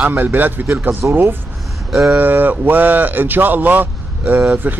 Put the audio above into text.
العامة للبلاد في تلك الظروف. وإن شاء الله في.